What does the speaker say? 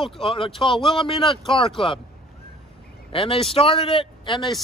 It's called Wilhelmina Car Club. And they started it, and they